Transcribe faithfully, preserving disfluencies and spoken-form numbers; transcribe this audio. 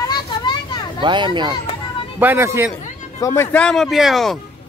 Vaya, mi amor. Bueno, sí. ¿Cómo estamos, viejo?